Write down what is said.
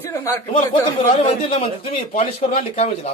तुम्हाला कोथिंबीर वाले म्हणतील ना, म्हणते तुम्ही पॉलिश करून आले काय म्हणजे?